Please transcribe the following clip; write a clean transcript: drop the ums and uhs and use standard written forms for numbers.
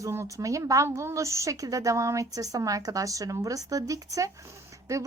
Unutmayın. Ben bunu da şu şekilde devam ettirsem arkadaşlarım. Burası da dikti. Ve